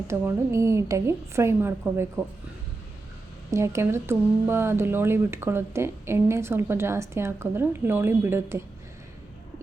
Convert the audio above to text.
ತೊಗೊಂಡು ನೀಟಾಗಿ ಫ್ರೈ ಮಾಡ್ಕೋಬೇಕು. ಯಾಕೆಂದರೆ ತುಂಬ ಅದು ಲೋಳಿ ಬಿಟ್ಕೊಳ್ಳುತ್ತೆ. ಎಣ್ಣೆ ಸ್ವಲ್ಪ ಜಾಸ್ತಿ ಹಾಕಿದ್ರೆ ಲೋಳಿ ಬಿಡುತ್ತೆ.